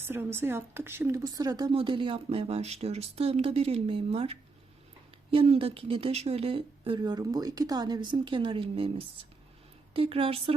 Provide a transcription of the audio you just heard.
Sıramızı yaptık. Şimdi bu sırada modeli yapmaya başlıyoruz. Tığımda bir ilmeğim var. Yanındakini de şöyle örüyorum. Bu iki tane bizim kenar ilmeğimiz. Tekrar sıra.